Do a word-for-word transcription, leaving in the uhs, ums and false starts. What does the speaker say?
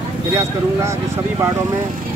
प्रयास करूंगा कि सभी वार्डों में।